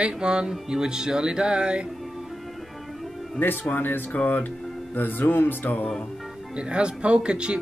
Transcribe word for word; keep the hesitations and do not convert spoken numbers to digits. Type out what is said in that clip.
Ate one, you would surely die. And this one is called the Zoom Store. It has poker chip.